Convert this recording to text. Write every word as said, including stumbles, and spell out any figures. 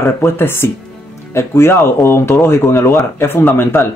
La respuesta es sí. El cuidado odontológico en el hogar es fundamental.